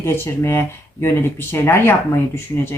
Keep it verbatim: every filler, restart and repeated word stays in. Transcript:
Geçirmeye yönelik bir şeyler yapmayı düşünecek.